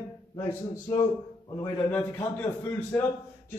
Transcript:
Nice and slow on the way down. Now if you can't do a full sit-up, just